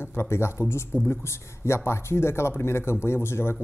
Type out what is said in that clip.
Para pegar todos os públicos, e a partir daquela primeira campanha você já vai